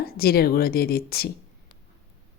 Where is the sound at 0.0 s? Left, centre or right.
Left.